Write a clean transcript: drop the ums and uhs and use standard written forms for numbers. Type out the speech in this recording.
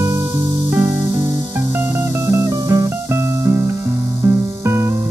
(no speech)